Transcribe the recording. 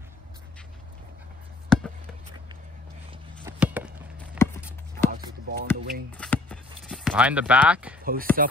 Alex with the ball on the wing. Behind the back. Posts up.